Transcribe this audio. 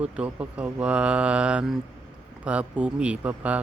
Buddho bhagavā. พระผู้มีพระภา